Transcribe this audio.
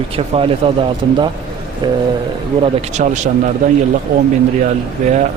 Kefalet adı altında buradaki çalışanlardan yıllık 10 bin riyal veya